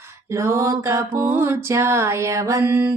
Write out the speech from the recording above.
లోకపూజ్యాయ.